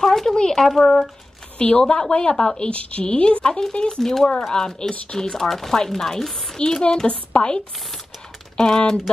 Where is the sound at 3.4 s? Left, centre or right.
Left.